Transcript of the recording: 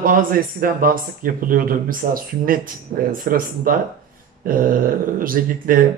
Bazı eskiden daha sık yapılıyordu. Mesela sünnet sırasında özellikle.